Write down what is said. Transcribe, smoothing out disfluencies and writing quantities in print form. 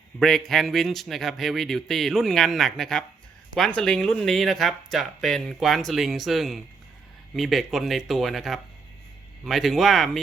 Brake Hand Winch นะครับ Heavy Duty รุ่นงานหนักนะครับ กวานสลิงรุ่นนี้นะครับจะเป็นกวานสลิงซึ่ง มีเบรกกลในตัวนะครับ หมายถึงว่ามี